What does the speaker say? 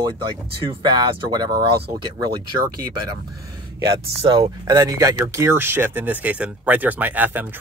like too fast or whatever, or else it'll get really jerky. But yeah, so, and then you got your gear shift in this case, and right there's my FM.